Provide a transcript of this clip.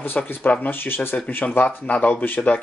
Wysokiej sprawności 650 W nadałby się do